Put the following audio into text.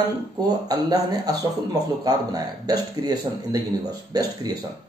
को अल्लाह ने अशरफुल मखलूक़ात बनाया, best creation in the universe, best creation।